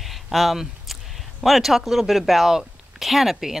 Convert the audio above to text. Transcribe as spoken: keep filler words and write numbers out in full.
Um, I want to talk a little bit about canopy.